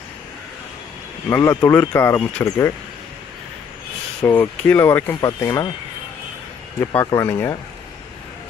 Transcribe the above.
நல்லா துளிர்க்க ஆரம்பிச்சிருக்கு. ஸோ கீழே வரைக்கும் பார்த்தீங்கன்னா இங்கே பார்க்கலாம் நீங்கள்.